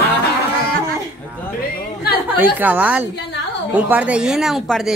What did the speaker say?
Y cabal, un par de Gina, un par de